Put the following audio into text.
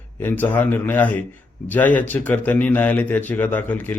यांचा हा निर्णय आहे. ज्या याचिकाकर्त्यांनी न्यायालयात याचिका दाखल केली.